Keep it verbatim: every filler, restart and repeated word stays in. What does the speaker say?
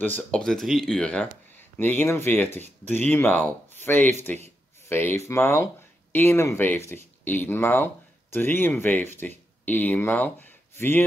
Dus op de drie uur, hè. negenenveertig, drie maal, vijftig, vijf maal, eenenvijftig, één maal, drieënvijftig, één maal,